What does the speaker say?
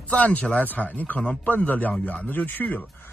站起来踩，你可能奔着2元的就去了。